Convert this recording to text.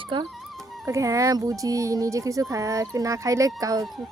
হ্যাঁ বুঝি, নিজে কিছু না খাইলে।